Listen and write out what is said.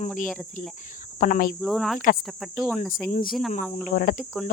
முடியறதில்ல. அப்போ நம்ம இவ்வளோ நாள் கஷ்டப்பட்டு ஒன்று செஞ்சு நம்ம அவங்கள ஒரு இடத்துக்கு கொண்டு.